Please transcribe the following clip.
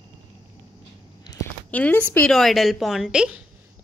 In the spheroidal pontic,